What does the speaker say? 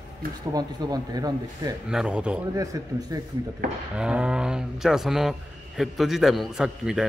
一番手一番手選んできて、なるほど。それでセットにして組み立てる。じゃあそのヘッド自体もさっきみたい。